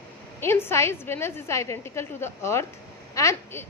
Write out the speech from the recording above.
In size, Venus is identical to the Earth and